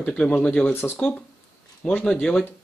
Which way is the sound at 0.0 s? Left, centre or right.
Centre.